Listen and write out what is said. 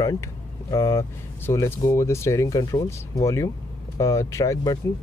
Front. So let's go over the steering controls, volume, track button.